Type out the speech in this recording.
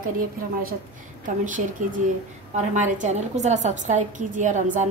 करिए, फिर हमारे साथ कमेंट शेयर कीजिए और हमारे चैनल को ज़रा सब्सक्राइब कीजिए और रमज़ान।